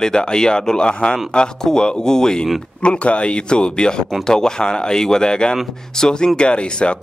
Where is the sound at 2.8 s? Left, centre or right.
Left; by 6.1 s centre.